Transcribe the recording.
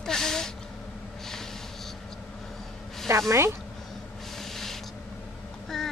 ดับไหม?